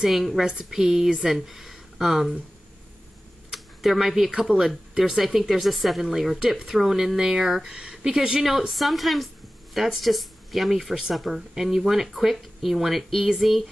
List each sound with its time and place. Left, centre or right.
0.1 s speech: centre
3.5 s a sound: centre
4.4 s speech: centre
7.2 s speech: centre
8.7 s speech: centre